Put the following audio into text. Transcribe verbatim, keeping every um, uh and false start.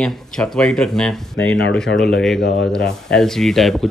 छत वाइट रखना है, नहीं नाडो शाडो लगेगा और ज़रा L C D type कुछ।